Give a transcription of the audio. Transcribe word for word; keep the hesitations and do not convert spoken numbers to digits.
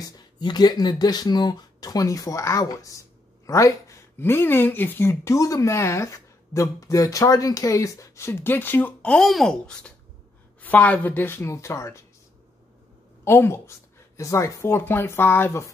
You get an additional twenty-four hours, right? Meaning, if you do the math, the, the charging case should get you almost five additional charges. Almost. It's like four point five or